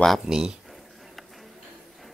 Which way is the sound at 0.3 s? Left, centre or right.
Centre.